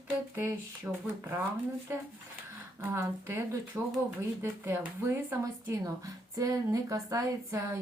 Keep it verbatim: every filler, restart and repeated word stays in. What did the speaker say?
Те, що ви прагнете, а, те, до чого ви йдете. Ви самостійно. Це не касається.